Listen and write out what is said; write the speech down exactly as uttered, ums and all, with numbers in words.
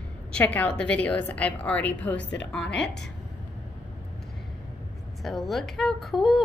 Check out the videos I've already posted on it. So look how cool.